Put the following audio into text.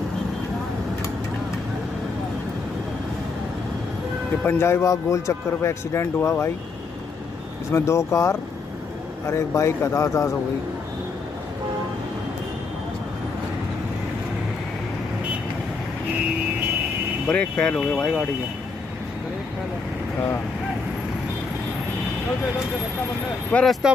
ये पंजाबी बाग गोल चक्कर पे एक्सीडेंट हुआ भाई, इसमें दो कार और एक बाइक हताश हो गई। ब्रेक फेल हो गए भाई गाड़ी के। Brake fail. हाँ, पर रास्ता।